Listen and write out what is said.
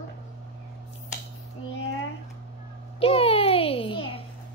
There. Yay! Here.